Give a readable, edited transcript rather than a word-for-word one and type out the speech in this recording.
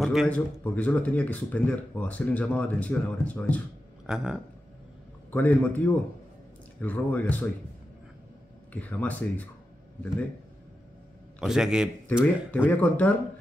¿Por qué? Porque yo los tenía que suspender o hacerle un llamado de atención ahora yo a ellos. Ajá. ¿Cuál es el motivo? El robo de gasoil, que jamás se dijo, ¿entendés? O sea que... Te voy a contar.